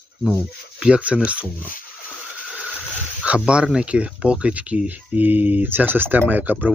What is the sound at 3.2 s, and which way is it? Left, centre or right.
Speech, centre.